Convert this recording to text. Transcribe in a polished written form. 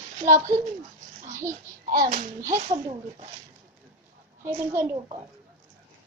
เราเพิ่งให้คนดูดูก่อน ให้เพื่อนๆดูก่อน